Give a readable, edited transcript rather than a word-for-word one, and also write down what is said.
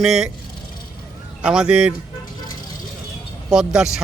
আমাদের পদ্মার।